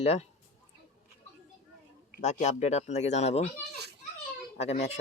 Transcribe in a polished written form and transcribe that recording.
বাকি আপডেট আপনাদেরকে জানাবো আগামী এক।